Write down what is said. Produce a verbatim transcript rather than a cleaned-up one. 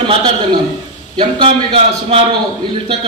ಮಾತಾಡಿದೆ ನಾನು. M com ಈಗ ಸುಮಾರು ಇಲ್ಲಿರ್ತಕ್ಕಂಥ.